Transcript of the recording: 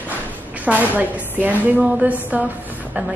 Tried like sanding all this stuff and like